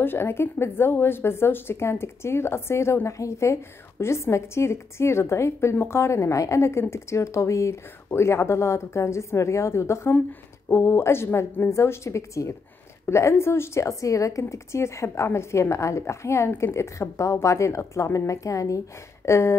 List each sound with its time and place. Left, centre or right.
0.0 s a woman's voice: left